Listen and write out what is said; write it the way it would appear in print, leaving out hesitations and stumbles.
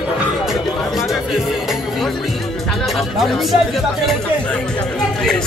La médaille du 95.